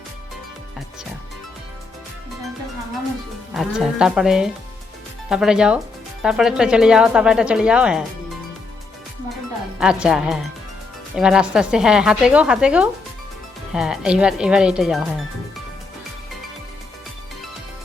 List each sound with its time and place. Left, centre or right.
3.5 s speech: centre
9.8 s speech: centre